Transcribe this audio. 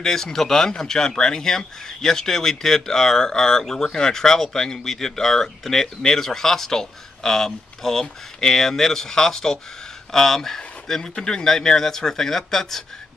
Days Until Done. I'm John Brantingham. Yesterday we did our we're working on a travel thing, and we did the Natives Are Hostile poem, and Natives Are Hostile. And we've been doing Nightmare and that sort of thing. And that's